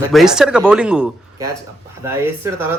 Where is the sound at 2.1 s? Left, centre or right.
Centre.